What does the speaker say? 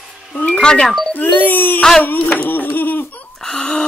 Calm down. Oh.